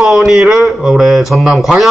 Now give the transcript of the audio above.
어니를 올해 전남 광양.